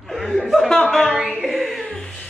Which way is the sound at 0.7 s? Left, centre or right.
Centre.